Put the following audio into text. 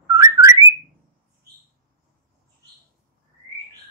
(no speech)